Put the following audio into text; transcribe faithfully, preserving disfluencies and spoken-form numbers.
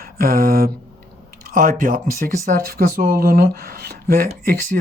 E, I P altmış sekiz sertifikası olduğunu ve eksi.